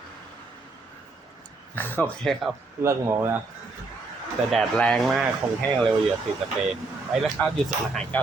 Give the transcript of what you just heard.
โอเคครับ เลิกโมแล้ว แต่แดดแรงมากคงแห้งเร็วอยู่สีสเปรย์ไปแล้วครับอยู่ส่วนอาหาร